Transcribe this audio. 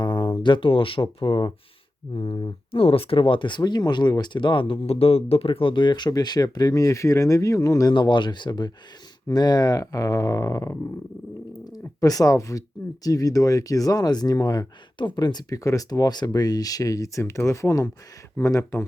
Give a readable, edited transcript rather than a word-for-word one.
Для того, щоб ну, розкривати свої можливості. Да? Ну, до прикладу, якщо б я ще прямі ефіри не вів, ну, не наважився би, не писав ті відео, які зараз знімаю, то, в принципі, користувався би і ще й цим телефоном. Мене б там.